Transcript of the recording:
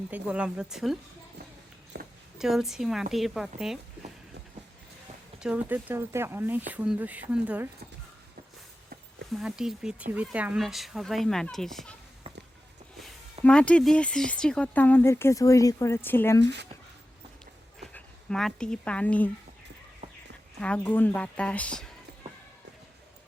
গোলাম রসুল। চলছি মাটির পথে, চলতে চলতে অনেক সুন্দর সুন্দর মাটির পৃথিবীতে আমরা সবাই মাটির, মাটি দিয়ে সৃষ্টিকর্তা আমাদেরকে তৈরি করেছিলেন। মাটি, পানি, আগুন, বাতাস।